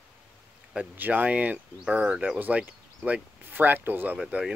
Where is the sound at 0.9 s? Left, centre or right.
Right.